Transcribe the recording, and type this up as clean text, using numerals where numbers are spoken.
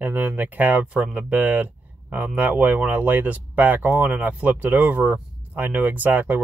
and then the cab from the bed. That way when I lay this back on and I flipped it over, I know exactly where